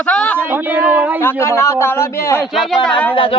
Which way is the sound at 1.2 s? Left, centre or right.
Left.